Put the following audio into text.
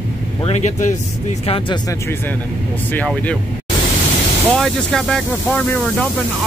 We're gonna get these contest entries in and we'll see how we do. Well, I just got back to the farm here. We're dumping